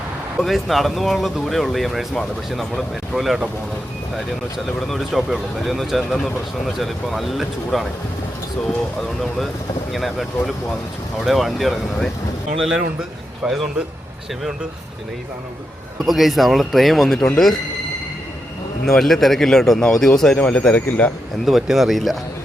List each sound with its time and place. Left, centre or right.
0.3 s speech: centre
4.5 s a man's voice: centre
13.5 s a man's voice: centre
16.0 s speech: centre
18.9 s a man's voice: centre; by 21.1 s left
21.4 s speech: centre